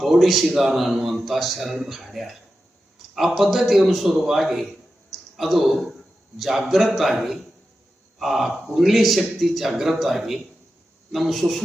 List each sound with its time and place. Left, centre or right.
0.0 s a man's voice: centre